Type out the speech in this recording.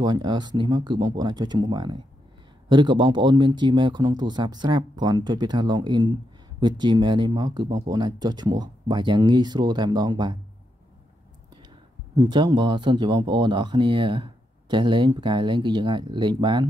Join us នេះមកគឺបងប្អូនអាចចុះឈ្មោះបានហើយឬក៏បងប្អូនមាន Gmail ក្នុងទូរស័ព្ទស្រាប់គ្រាន់ចុចពាក្យថា log in with Gmail នេះមកគឺបងប្អូនអាចចុះឈ្មោះបាទយ៉ាងងាយស្រួលតែម្ដងបាទអញ្ចឹងបើសិនជាបងប្អូនទាំងអស់គ្នាចេះលេងពូកែលេងគឺយើងអាចលេងបាន។